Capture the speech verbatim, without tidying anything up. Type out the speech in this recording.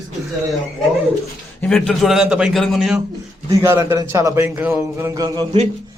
ఈ మెట్లు చూడండి ఎంత భయంకరంగా ఉన్నాయో. దిగాలంటే చాలా భయంకరంగా ఉంది.